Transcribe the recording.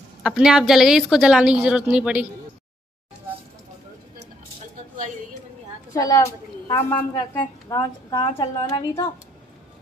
अपने आप जल गई, इसको जलाने की जरूरत नहीं पड़ी। चलो अब काम वाम करते हैं, गाँव गाँव चल रहा ना अभी तो।